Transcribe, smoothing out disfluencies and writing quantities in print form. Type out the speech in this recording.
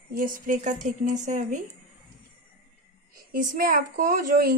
ये स्प्रे का थिकनेस है अभी। इसमें आपको जो